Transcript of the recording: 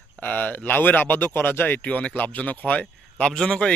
লাউয়ের আবাদও করা যায়, এটি অনেক লাভজনক হয়।